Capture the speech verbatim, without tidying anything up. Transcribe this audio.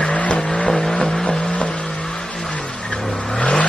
(no speech)